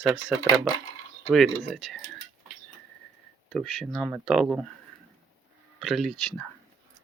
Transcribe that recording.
Це все треба вирізати. Товщина металу прилічна.